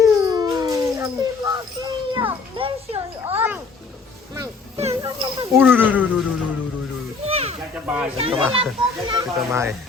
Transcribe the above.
พี่บอกที่อยากได้สวยอ้อย ไม่ อู้ดูดูดูดูดูดูดูดูดู อยากจะบาย เข้ามาเข้ามา.